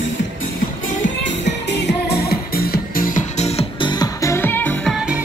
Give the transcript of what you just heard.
(no speech)